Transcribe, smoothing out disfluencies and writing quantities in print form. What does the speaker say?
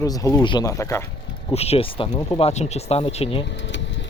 Розгалужена така, кущиста. Ну, побачимо, чи стане, чи ні.